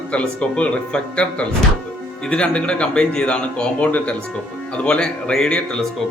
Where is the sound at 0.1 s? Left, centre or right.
Centre.